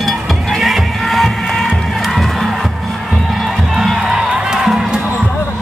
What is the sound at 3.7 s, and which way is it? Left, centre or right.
Music, centre.